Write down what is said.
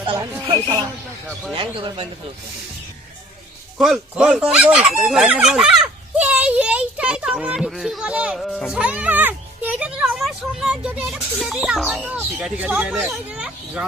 খোল খোল খোল খোল খোল। এইটাই তো আমার কি বলে সম্মান, এইটা তো আমার সম্মান। যদি এটা খুলে দিই আমার তো ঠিক আছে, ঠিক আছে, ঠিক আছে। সম্মান হয়ে যাবে।